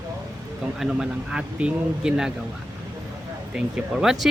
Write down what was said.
Kung ano man ang ating ginagawa. Thank you for watching.